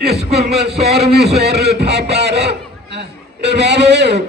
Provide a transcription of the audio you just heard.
स्कुलमा सर मिसहरूले थाहा पाएर ए बाबु।